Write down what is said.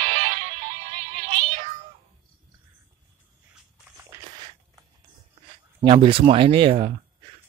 Ngambil semua ini ya.